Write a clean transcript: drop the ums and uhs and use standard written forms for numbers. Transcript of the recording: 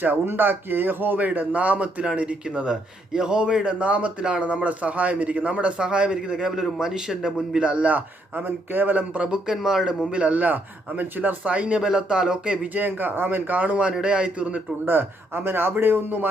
ഉണ്ടാക്കിയ യഹോവയുടെ നാമത്തിലാണ് ഇരിക്കുന്നത്. യഹോവയുടെ നാമത്തിലാണ് നമ്മുടെ സഹായം ഇരിക്കുന്നത്. നമ്മുടെ സഹായം ഇരിക്കുന്നത് കേവലം ഒരു മനുഷ്യന്റെ മുൻപിലല്ല, അവൻ കേവലം പ്രഭുക്കന്മാരുടെ മുമ്പിലല്ല. അവൻ ചിലർ സൈന്യബലത്താലൊക്കെ വിജയം അവൻ കാണുവാൻ ഇടയായി തീർന്നിട്ടുണ്ട്. അവൻ അവിടെയൊന്നും.